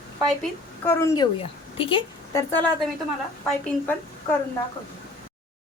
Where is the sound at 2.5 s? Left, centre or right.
Centre.